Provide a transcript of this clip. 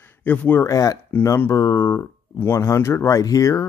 If we're at number 100 right here,